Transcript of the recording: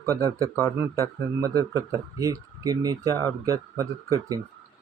पदार्थ काढून टाकण्यास मदत करतात. हे किडनीच्या आरोग्यास मदत करते.